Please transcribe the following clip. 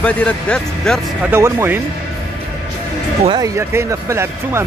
بادره دارت، هذا هو المهم. وها هي كاينه في ملعب الثمامه.